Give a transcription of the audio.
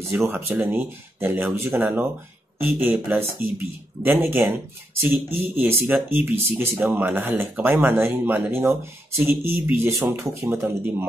0 ꯍꯥꯞꯆꯤꯜꯂꯅꯤ. Then ꯂꯩꯍꯧꯔꯤꯁꯤ ꯀꯅꯥꯅꯣ? EA plus EB. Then again ꯁꯤꯒꯤ EA ꯁꯤꯒ EB ꯁꯤꯒ ꯁꯤꯗ ꯃꯥꯟꯅꯍꯜꯂꯦ. ꯀꯃꯥꯏ ꯃꯥꯟꯅꯔꯤꯅꯣ? ꯁꯤꯒꯤ EB ꯁꯦ ꯁꯣꯝ ꯊꯣꯛꯈꯤꯕ ꯃꯇꯝꯗꯗꯤ.